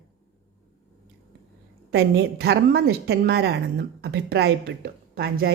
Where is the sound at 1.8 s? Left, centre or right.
Right.